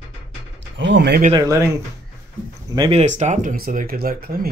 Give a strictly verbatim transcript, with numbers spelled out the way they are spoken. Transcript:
Oh, maybe they're letting... Maybe they stopped him so they could let Clemmy.